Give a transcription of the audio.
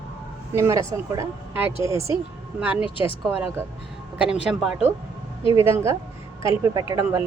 నిమ్మరసం కూడా యాడ్ చేసేసి మ్యారినేట్ చేసుకోవాలి ఒక నిమిషం పాటు. ఈ విధంగా కలిపి పెట్టడం వల్ల.